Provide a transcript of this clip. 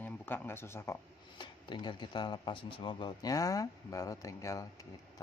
Buka nggak susah kok. Tinggal kita lepasin semua bautnya, baru tinggal kita.